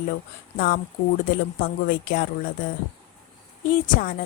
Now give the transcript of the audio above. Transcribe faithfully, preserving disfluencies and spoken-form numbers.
നാം കൂടുതലും പങ്കുവയ്ക്കാറുള്ളത്. ഈ ചാനൽ.